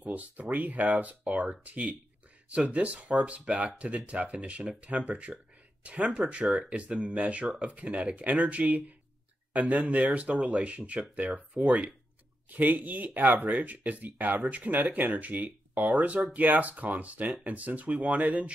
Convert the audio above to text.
Equals 3/2 RT. So this harps back to the definition of temperature. Temperature is the measure of kinetic energy, and then there's the relationship there for you. KE average is the average kinetic energy, R is our gas constant, and since we want it in